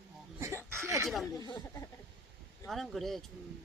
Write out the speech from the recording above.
피하 지방도 있고. 나는 그래 좀.